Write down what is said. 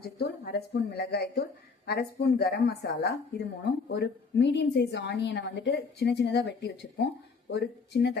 மஞ்சத்தூள், அரை ஸ்பூன் மிளகாய்த்தூள், அரை ஸ்பூன் கரம் மசாலா, இது மூணும். ஒரு மீடியம் சைஸ் ஆனியனை வந்துட்டு சின்ன சின்னதாக வெட்டி வச்சுருப்போம். ஒரு சின்ன.